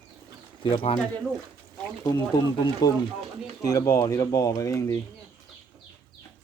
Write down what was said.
ทีละพัน ใจเดี๋ยวลูก ปุ้มปุ้มปุ้มปุ้ม เอาอันนี้ ทีละบ่อทีละบ่อไปก็ยังดี เนี่ย